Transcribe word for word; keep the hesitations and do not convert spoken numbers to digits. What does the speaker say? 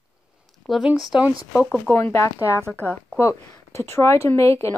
Livingstone spoke of going back to Africa, quote, to try to make an